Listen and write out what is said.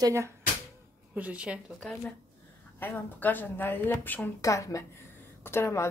Widzenia. Wyrzuciłem tą karmę, a ja wam pokażę najlepszą karmę, która ma.